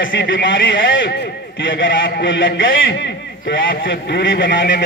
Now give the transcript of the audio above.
ऐसी बीमारी है कि अगर आपको लग गई तो आपसे दूरी बनाने में।